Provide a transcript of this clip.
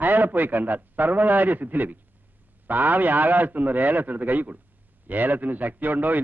അയാളെ പോയി കണ്ടാൽ സർവകാര്യ സിദ്ധി ലഭിക്കും. സ്വാമി ആകാശത്തുനിന്ന് ഒരു ഏലസെടുത്ത് കൈ കൊടുത്തു. ഏലത്തിന് ശക്തിയുണ്ടോ?